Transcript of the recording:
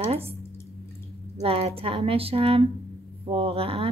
است و طعمش هم واقعا.